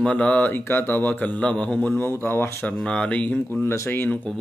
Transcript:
الملائكة وكلمهم الموتى وحشرنا عليهم كل شيء.